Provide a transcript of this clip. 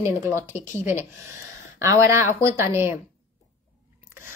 န့ၣ် နကလီၤထံးခံဖဲန့ၣ်, အဝဲဒၣ်အဃိသတးန့ၣ်